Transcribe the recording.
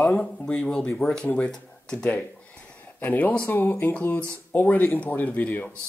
One we will be working with today. And it also includes already imported videos.